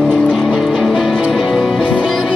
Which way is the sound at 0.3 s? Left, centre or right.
Centre.